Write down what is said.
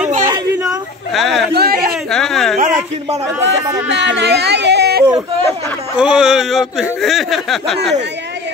Bana Kin, bana Braza, bana mikili. Oyo pe.